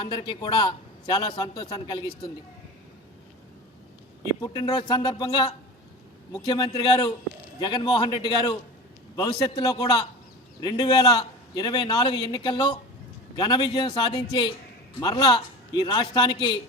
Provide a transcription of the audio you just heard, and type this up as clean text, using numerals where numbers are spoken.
అందరికీ కూడా చాలా సంతోషాన్ని కలిగిస్తుంది. ఈ పుట్టినరోజు సందర్భంగా ముఖ్యమంత్రి గారు జగన్మోహన్ రెడ్డి గారు భవిష్యత్తులో కూడా 2024 ఎన్నికల్లో ఘన విజయం సాధించి మరలా ఈ రాష్ట్రానికి.